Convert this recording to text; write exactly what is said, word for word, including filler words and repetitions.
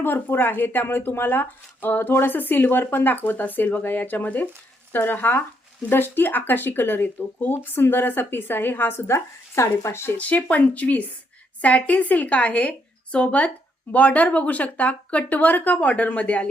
भरपूर आहे, त्यामुळे तुम्हाला अ, थोडंसं सिल्वर पण दाखवत असेल बघा याच्यामध्ये. तर हा डस्टी आकाशी कलर येतो. खूप सुंदर असा पीस आहे. हा सुद्धा साडेपाचशे शे पंचवीस. सॅटिन सिल्क आहे, सोबत बॉर्डर बघू शकता, कटवर्क बॉर्डर मध्ये आली.